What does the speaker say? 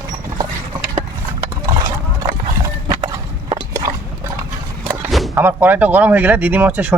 আমার কড়াইটা গরম হয়ে গেলে দিদিমা হচ্ছে।